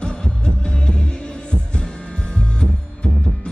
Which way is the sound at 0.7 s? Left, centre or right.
Left.